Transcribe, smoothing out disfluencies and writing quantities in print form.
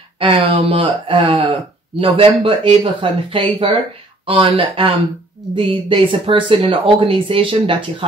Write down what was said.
November even gaan geven aan deze person in de organization dat je gaat.